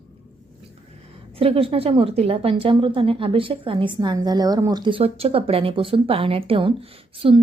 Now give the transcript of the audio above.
श्रीकृष्णाच्या मूर्तीला पंचामृताने अभिषेक आणि स्नान झाल्यावर मूर्ती स्वच्छ कपड्याने पुसून पाळण्यात ठेवून सुंदर.